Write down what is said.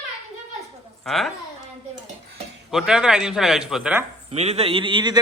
ఆ? కొట్లాడితే 5 నిమిషాలు కలిసిపోతారా మీరిద్దరు? వీళ్ళిద్దరు.